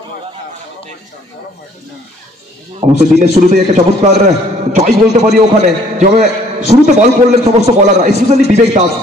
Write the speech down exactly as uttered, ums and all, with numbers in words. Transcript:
অবশ্যই দিনের শুরুতে একটা চমৎকার জয় বলতে পারি ওখানে, যেভাবে শুরুতে বল করলেন সমস্ত বলাররা, স্পেশালি বিবেক দাস।